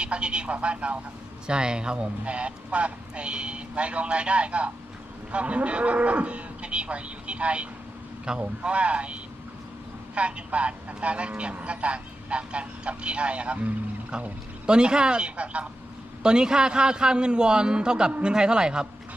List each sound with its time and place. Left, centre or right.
0.0 s speech: right
10.2 s a man's voice: right